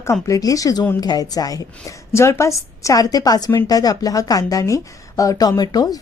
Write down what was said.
Completely शिजवून घ्यायचा आहे. जवळपास 4 ते 5 मिनिटात आपला हा कांदा आणि टोमॅटो.